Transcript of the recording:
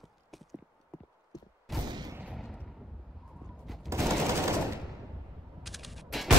(no speech)